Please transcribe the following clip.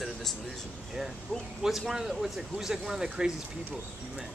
Of this illusion. Yeah. Who's like one of the craziest people you met?